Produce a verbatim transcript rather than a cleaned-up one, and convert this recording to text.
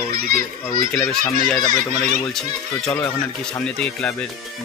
ওইদিকে ওই ক্লাবের সামনে যায়, তারপরে তোমাদেরকে বলছি। তো চলো এখন আর কি সামনে থেকে ক্লাবের।